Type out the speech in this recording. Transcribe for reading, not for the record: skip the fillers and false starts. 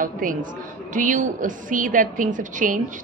Things. Do you see that things have changed?